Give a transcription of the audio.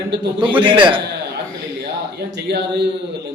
ரெண்டு தொகுதியில ஆட்கள் இல்லையா? ஏன் செய்யாறு?